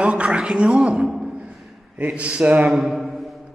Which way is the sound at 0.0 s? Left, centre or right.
Right.